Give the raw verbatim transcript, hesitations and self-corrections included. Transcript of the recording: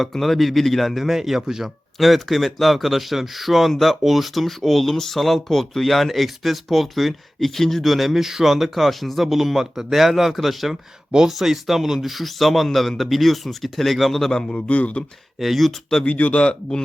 Hakkında da bir bilgilendirme yapacağım. Evet kıymetli arkadaşlarım, şu anda oluşturmuş olduğumuz sanal portföy yani Express portföyün ikinci dönemi şu anda karşınızda bulunmakta. Değerli arkadaşlarım, Borsa İstanbul'un düşüş zamanlarında biliyorsunuz ki Telegram'da da ben bunu duyurdum. E, YouTube'da videoda bunu